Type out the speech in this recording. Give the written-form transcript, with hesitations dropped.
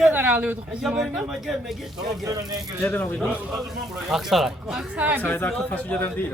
Kadar alıyorduk bizim orada? Nereden alıyordunuz? Aksaray. Aksaray. Aksaray'daki fasulyeden değil.